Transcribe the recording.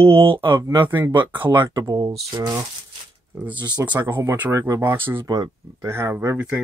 Full of nothing but collectibles, you know. It just looks like a whole bunch of regular boxes, but they have everything.